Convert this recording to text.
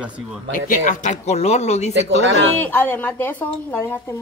Es que hasta el color lo dice todo. Y además de eso, la dejaste.